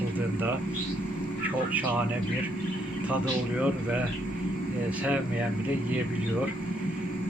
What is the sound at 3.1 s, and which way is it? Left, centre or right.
Speech, centre.